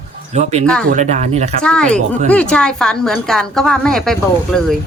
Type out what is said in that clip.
หรือว่าเป็นแม่ครูระดานี่แหละครับ ใช่ ที่ไปบอกเพื่อน พี่ชายฝันเหมือนกันก็ว่าแม่ไปโบกเลย